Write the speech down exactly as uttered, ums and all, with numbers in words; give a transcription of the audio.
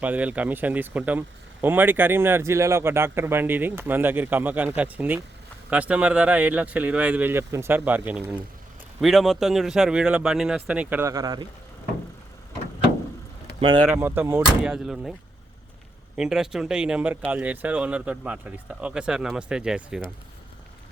పదివేలు కమిషన్ తీసుకుంటాం. ఉమ్మడి కరీంనగర్ జిల్లాలో ఒక డాక్టర్ బండి ఇది మన దగ్గరికి అమ్మకానికి వచ్చింది. కస్టమర్ ధర ఏడు లక్షల ఇరవై ఐదు వేలు చెప్తుంది సార్, బార్గెనింగ్ ఉంది. వీడియో మొత్తం చూడు సార్. వీడియోలో బండి నచ్చితేనే ఇక్కడ దాకా రారి. మన దగ్గర మొత్తం మూడు సియాజులు ఉన్నాయి. ఇంట్రెస్ట్ ఉంటే ఈ నెంబర్కి కాల్ చేయండి సార్, ఓనర్ తోటి మాట్లాడిస్తా. ఓకే సార్, నమస్తే, జై శ్రీరామ్.